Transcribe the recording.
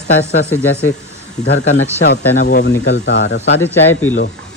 आहिस्ता से जैसे घर का नक्शा होता है ना, वो अब निकलता आ रहा है। सारी चाय पी लो।